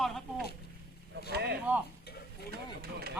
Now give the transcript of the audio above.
ค่อยปู โอเค พอปูเลย